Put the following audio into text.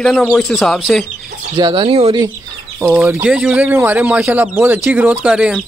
है ना वो इस हिसाब से ज़्यादा नहीं हो रही। और ये चूज़े भी हमारे माशाल्लाह बहुत अच्छी ग्रोथ कर रहे हैं।